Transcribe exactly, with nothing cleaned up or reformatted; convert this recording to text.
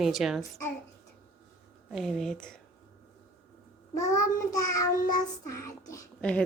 Oynayacağız. Evet. Evet. Babamı da almaz sadece. Evet.